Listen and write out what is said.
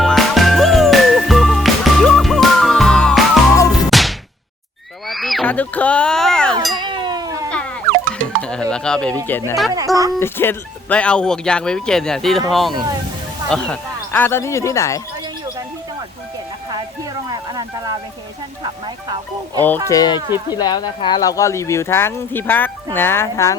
สวัสดีค่ะทุกคน แล้วก็เบบี้เกนนะฮะเบบี้เกนไปเอาห่วงยางเบบี้เกนเนี่ยที่ห้อง ตอนนี้อยู่ที่ไหน เรายังอยู่กันที่จังหวัดภูเก็ตนะคะ ที่โรงแรมอนันตราเวเคชั่นคลับไม้ขาวภูเก็ต โอเค คลิปที่แล้วนะคะ เราก็รีวิวทั้งที่พักนะ ทั้ง